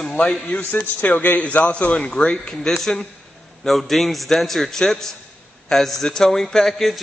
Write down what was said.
Light usage. Tailgate is also in great condition. No dings, dents, or chips. Has the towing package.